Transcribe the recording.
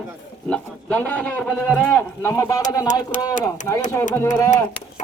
ಧನರಾಜ್ ಅವರು ಬಂದಿದ್ದಾರೆ. ನಮ್ಮ ಭಾಗದ ನಾಯಕರು ನಾಗೇಶ್ ಅವರು ಬಂದಿದ್ದಾರೆ.